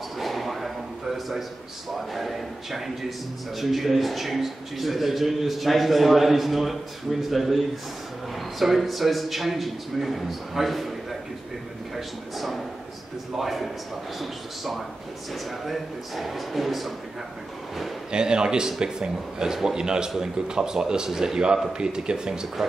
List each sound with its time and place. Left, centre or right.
0.2 s a sound: centre
2.0 s a man's voice: centre
18.1 s speech: right